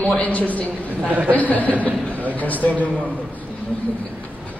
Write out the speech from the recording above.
More interesting, in fact. I can stand in one place.